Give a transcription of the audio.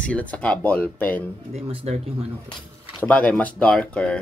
At saka ballpen. Hindi, mas dark yung ano. Sabagay, mas darker.